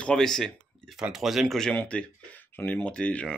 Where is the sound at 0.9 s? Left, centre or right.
Centre.